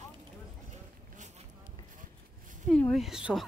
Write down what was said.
Anyway, so.